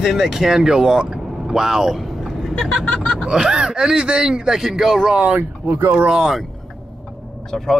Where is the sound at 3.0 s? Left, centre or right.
Left.